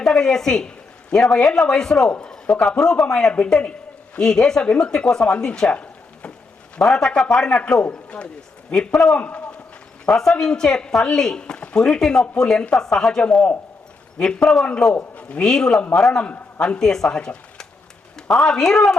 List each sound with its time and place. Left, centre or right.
0.0 s a woman's voice: centre
5.7 s frying: left
6.7 s speech: centre
8.7 s speech: centre
9.1 s a man's voice: centre
10.1 s speech: centre
14.6 s a man's voice: centre